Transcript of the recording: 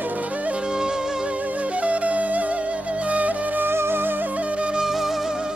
(no speech)